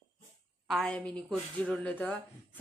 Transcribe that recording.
ಆಯ ಮಿನಿ ಕೊಜ್ಜಿಡುಂಡತ.